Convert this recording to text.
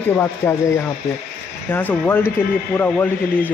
की बात किया जाए यहाँ पे, यहाँ से वर्ल्ड के लिए, पूरा वर्ल्ड के लिए।